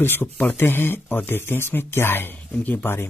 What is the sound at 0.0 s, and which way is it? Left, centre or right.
Speech, left.